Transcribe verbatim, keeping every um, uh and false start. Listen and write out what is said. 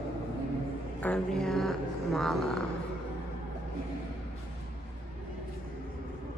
Arya Mala.